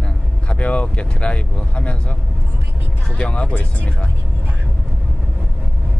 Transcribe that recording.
가볍게 드라이브 하면서 구경하고 있습니다.